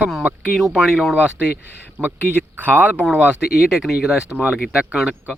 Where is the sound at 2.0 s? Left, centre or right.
Right.